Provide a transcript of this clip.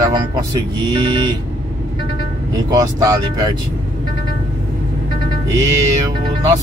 Já vamos conseguir encostar ali pertinho. E o nosso